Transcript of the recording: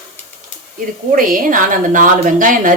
இது கூடயே நான் அந்த 4 வெங்காயம்.